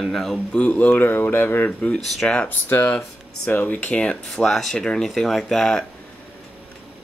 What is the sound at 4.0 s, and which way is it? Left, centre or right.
Speech, centre.